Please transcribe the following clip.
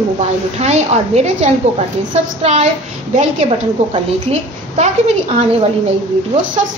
Mobile उठाएं और मेरे चैनल को कर दें सब्सक्राइब, बेल के बटन को कर लें क्लिक, ताकि मेरी आने वाली नई वीडियो सबसे।